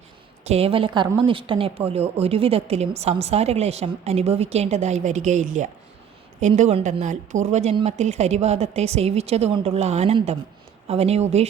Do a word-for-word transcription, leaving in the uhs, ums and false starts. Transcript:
കേവല കർമ്മനിഷ്ഠനെപ്പോലോ ഒരുവിധത്തിലും സംസാരക്ലേശം അനുഭവിക്കേണ്ടതായി വരികയില്ല. എന്തുകൊണ്ടെന്നാൽ പൂർവജന്മത്തിൽ ഹരിപാദത്തെ സേവിച്ചതുകൊണ്ടുള്ള ആനന്ദം അവനെ ഉപേക്ഷിച്ചു.